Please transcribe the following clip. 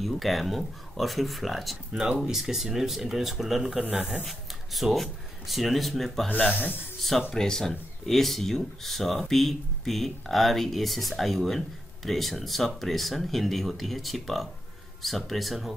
U camo और फिर फ्लाच। Now इसके सिनोनिम्स एंटोनिम्स को लर्न करना है। सो सिनोनिम्स में पहला है suppression, SU स PPRESSION pression, suppression Hindi होती है छिपाव, सप्रेशन हो।